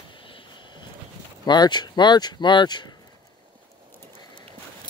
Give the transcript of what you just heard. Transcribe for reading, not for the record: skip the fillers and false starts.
March, march, march.